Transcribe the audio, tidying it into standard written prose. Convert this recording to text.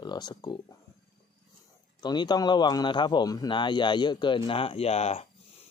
รอสักครู่ ตรงนี้ต้องระวังนะครับผมนะอย่าเยอะเกินนะฮะอย่า